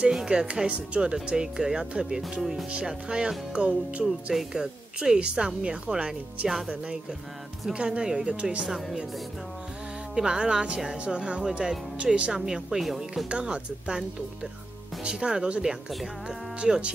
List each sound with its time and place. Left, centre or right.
0.3 s speech: centre
4.0 s speech: centre
7.7 s speech: centre
8.6 s speech: centre
10.1 s speech: centre
12.3 s speech: centre
13.3 s speech: right
15.0 s speech: centre